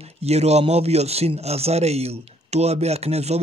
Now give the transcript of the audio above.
Јероамовиот син Азареил. Тоа беа кнезовите.